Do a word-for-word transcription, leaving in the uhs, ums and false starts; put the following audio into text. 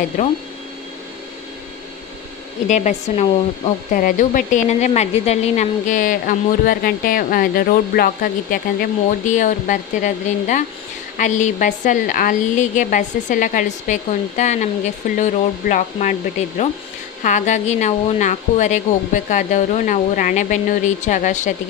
ಇದ್ರು. ಇದೇ ಬಸ್ಸು ನಾವು ಹೋಗ್ತಾ ಇರೋದು. ಬಟ್ ಏನಂದರೆ ಮಧ್ಯದಲ್ಲಿ ನಮಗೆ ಮೂರುವರೆ ಗಂಟೆ ರೋಡ್ ಬ್ಲಾಕ್ ಆಗಿತ್ತು. ಯಾಕಂದರೆ ಮೋದಿ ಅವ್ರು ಬರ್ತಿರೋದ್ರಿಂದ ಅಲ್ಲಿ ಬಸ್ಸಲ್ಲಿ ಅಲ್ಲಿಗೆ ಬಸ್ಸಸ್ ಎಲ್ಲ ಕಳಿಸ್ಬೇಕು ಅಂತ ನಮಗೆ full road block ಮಾಡಿಬಿಟ್ಟಿದ್ರು. ಹಾಗಾಗಿ ನಾವು ನಾಲ್ಕೂವರೆಗೆ ಹೋಗಬೇಕಾದವರು ನಾವು ರಾಣೆಬೆನ್ನೂರು ರೀಚ್ ಆಗೋಷ್ಟೊತ್ತಿಗೆ.